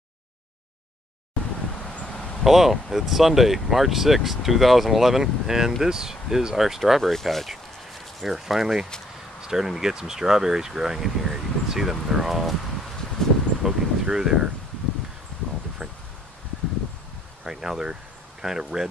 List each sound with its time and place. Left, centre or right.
1.8 s wind: left
2.4 s speech: centre
7.0 s speech: centre
13.6 s speech: centre
17.4 s speech: centre